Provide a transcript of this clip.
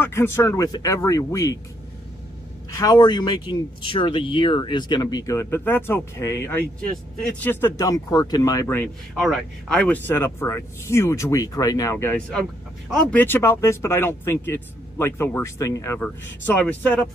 Not concerned with every week. How are you making sure the year is going to be good? But that's okay. It's just a dumb quirk in my brain. All right, I was set up for a huge week right now, guys. I'll bitch about this, but I don't think it's like the worst thing ever. So I was set up